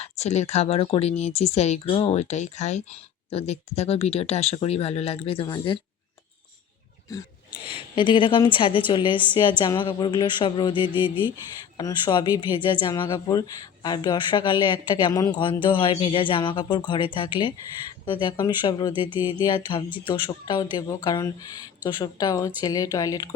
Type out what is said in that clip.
ছেলের খাবারও করে নিয়েছি, স্যারিগ্রো, ওইটাই খাই। তো দেখতে থাকো ভিডিওটা, আশা করি ভালো লাগবে তোমাদের। এদিকে দেখো আমি ছাদে চলে এসেছি, আর জামা কাপড়গুলো সব রোদে দিয়ে দিই, কারণ সবই ভেজা জামা কাপড়। আর বর্ষাকালে একটা কেমন গন্ধ হয় ভেজা জামা কাপড় ঘরে থাকলে। তো দেখো আমি সব রোদে দিয়ে দিই, আর ভাবছি তোষকটাও দেবো, কারণ তোষকটাও ছেলে টয়লেট।